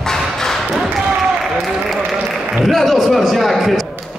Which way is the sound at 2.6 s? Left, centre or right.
Centre.